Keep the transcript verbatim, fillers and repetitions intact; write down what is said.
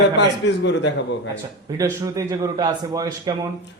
পাঁচ পিস গরু দেখাবো ভাই। আচ্ছা, ভিডিওর শুরুতেই যে গরুটা আছে বয়স কেমন?